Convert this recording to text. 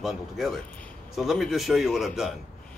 Bundled together. So let me just show you what I've done.